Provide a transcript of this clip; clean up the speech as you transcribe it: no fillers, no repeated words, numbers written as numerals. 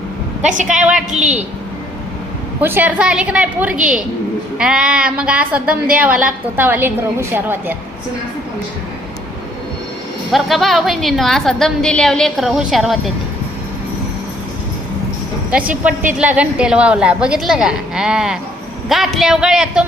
कशी काय वाटली? हुशार झाली की नाही पोरगी? हा, मग असा दम द्यावा लागतो तवा लेकरं हुशार होत्यात. बर का भाऊ बहिणींनो, असा दम दिल्यावर लेकरं हुशार होते ते. कशी पट्टीतला घंटेल वावला बघितलं का? हा, घातल्यावर गळ्यात.